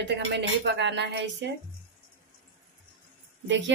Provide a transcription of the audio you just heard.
तक हमें नहीं पकाना है इसे। देखिए।